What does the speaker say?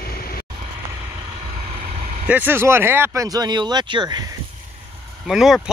This is what happens when you let your manure